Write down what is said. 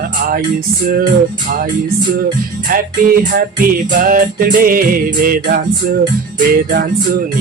Ayush Ayush. Happy happy birthday Vedansh Vedansh.